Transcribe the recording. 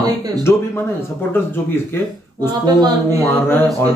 जो भी माने सपोर्टर्स जो भी इसके, उसको वो मार रहा है। और।